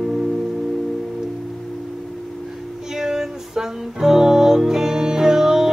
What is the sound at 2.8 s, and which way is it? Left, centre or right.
Music, centre.